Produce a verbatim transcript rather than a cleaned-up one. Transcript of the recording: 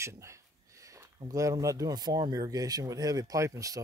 I'm glad I'm not doing farm irrigation with heavy pipe and stuff.